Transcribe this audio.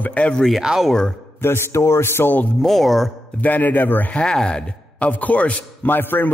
Every hour, the store sold more than it ever had. Of course, my friend.